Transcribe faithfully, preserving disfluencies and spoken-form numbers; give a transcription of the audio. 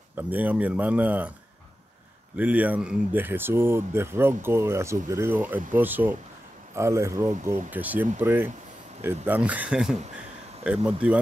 También a mi hermana Lilian de Jesús de Rocco, a su querido esposo Alex Rocco, que siempre están motivando.